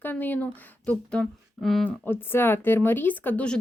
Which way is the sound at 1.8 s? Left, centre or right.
Left.